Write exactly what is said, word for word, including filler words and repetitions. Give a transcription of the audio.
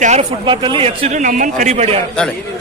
ಯಾರು ಫುಟ್ಪಾತ್ ಅಲ್ಲಿ ಎತ್ಸಿದ್ರು ನಮ್ಮನ್ನು ಕರಿಬೇಡಿ ಯಾರು.